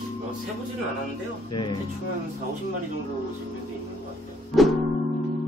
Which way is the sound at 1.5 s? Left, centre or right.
Centre.